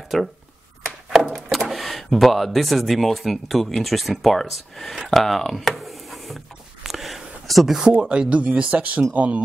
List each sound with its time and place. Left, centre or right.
0.1 s speech: centre
1.7 s speech: centre
5.1 s a sound: centre
7.9 s speech: centre